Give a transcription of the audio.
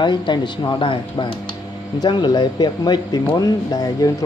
យតែងតែឆ្ងល់ដែរបាទអញ្ចឹងលលេពាក្យមិចពីមុនដែលយើង។